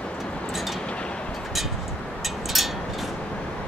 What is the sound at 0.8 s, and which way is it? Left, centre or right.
Vehicle, left.